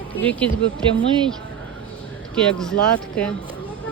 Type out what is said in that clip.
Тобі якийсь би прямий, такий як Златки.